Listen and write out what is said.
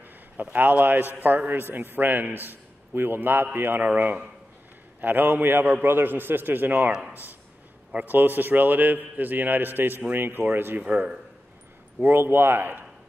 Of allies, partners, and friends, we will not be on our own. At home, we have our brothers and sisters in arms. Our closest relative is the United States Marine Corps, as you've heard. Worldwide,